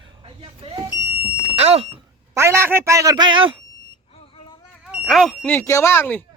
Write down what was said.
เอาไปลากให้ไปก่อนไปเอา เอานี่เกียร์ว่างนี่